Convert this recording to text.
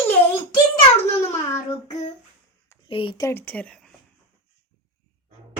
ലൈറ്റിന്റെ അവിടെ നിന്ന് മാറോക്ക്. ലൈറ്റ് അടിച്ചുതരാം.